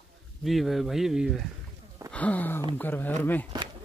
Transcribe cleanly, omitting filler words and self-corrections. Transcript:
Weave है भाई, weave है। हाँ, ओमकार भाई और मैं।